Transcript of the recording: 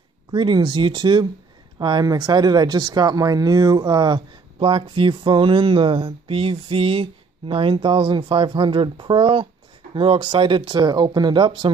Greetings, YouTube. I'm excited. I just got my new Blackview phone in, the BV9500 Pro. I'm real excited to open it up, so I'm